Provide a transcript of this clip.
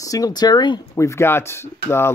Singletary. We've got the